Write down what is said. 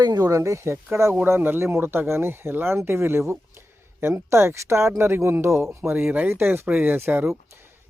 చూడండి, ఎక్కడా కూడా నల్లి ముడత కానీ ఎలాంటివి లేవు. ఎంత ఎక్స్ట్రాడినరీగా ఉందో. మరి రైతు ఏం స్ప్రే చేశారు?